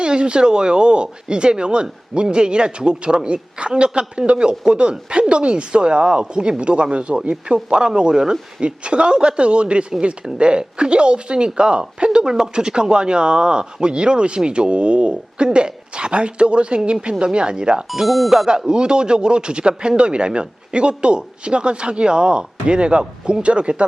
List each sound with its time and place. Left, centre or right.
0.0 s speech: right
8.2 s speech: centre
8.6 s speech: right
17.9 s speech: centre
18.7 s speech: right